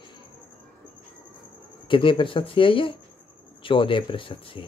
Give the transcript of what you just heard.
कितने प्रतिशत से है ये? 14% से।